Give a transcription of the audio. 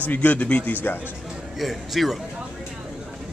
To be good to beat these guys. Yeah, zero.